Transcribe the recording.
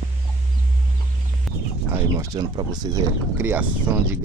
Aí mostrando para vocês aí a criação de